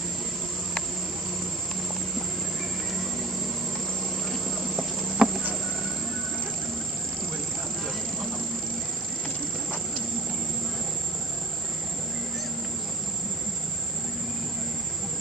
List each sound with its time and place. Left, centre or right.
4.3 s insect: centre
5.2 s insect: right